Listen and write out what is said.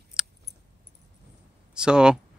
So.